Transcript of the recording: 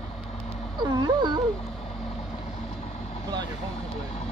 Put on your phone completely.